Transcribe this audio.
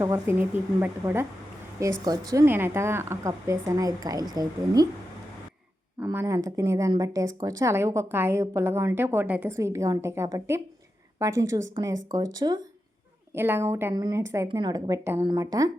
Sugar తినే తీపిని బట్టి కూడా వేసుకోవచ్చు. నేనైతే ఆ కప్పు వేసాను 5 కాయలకి అయితేని. మనం ఎంత తినేదాన్ని బట్టి వేసుకోవచ్చు. అలాగే ఒక కాయ పుల్లగా ఉంటే ఒకటి అయితే స్వీట్గా ఉంటాయి కాబట్టి వాటిని చూసుకుని వేసుకోవచ్చు. ఇలాగ ఒక 10 మినిట్స్ అయితే నేను ఉడకబెట్టాను అనమాట.